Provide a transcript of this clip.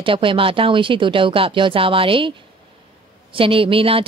တပ်ဖွဲ့မှ တာဝန်ရှိသူတအုပ်က ပြောကြားပါတယ်။ ယနေ့ မေလ